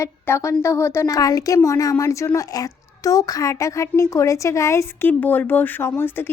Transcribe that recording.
তখন তো হতো না। কালকে মনা আমার জন্য এত খাটাখাটনি করেছে গাইস, কি বলবো, সমস্ত।